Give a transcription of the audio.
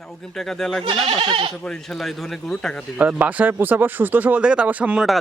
অগ্রিম টাকা দেওয়া লাগবে না, বাসায় পৌঁছার পর ইনশাল্লাহ এই ধরনের গরু টাকা দিবে। বাসায় পোষার পর সুস্থ সবল দেখে তারপর সম্পূর্ণ টাকা।